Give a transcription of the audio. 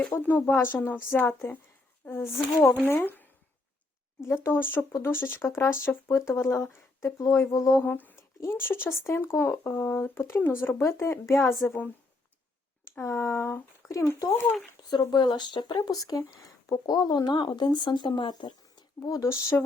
Одну бажано взяти з вовни, для того, щоб подушечка краще впитувала тепло і вологу. Іншу частинку потрібно зробити бязеву. Крім того, зробила ще припуски по колу на 1 см. Буду зшивати.